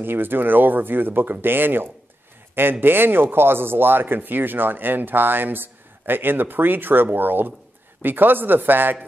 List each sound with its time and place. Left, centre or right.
0.0 s speech: right